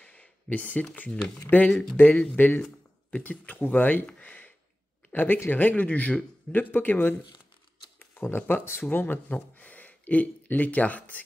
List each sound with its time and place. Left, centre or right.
0.0 s a sound: left
0.9 s speech: left
1.7 s speech: centre
2.0 s speech: left
8.0 s a sound: left
8.4 s speech: left